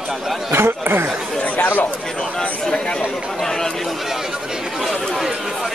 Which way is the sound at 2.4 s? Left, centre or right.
Centre.